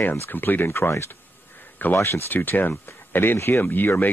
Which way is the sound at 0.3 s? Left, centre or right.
Left.